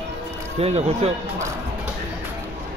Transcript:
じゃあこっち。